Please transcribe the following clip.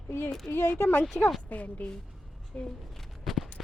ఇవి అయితే మంచిగా వస్తాయండి.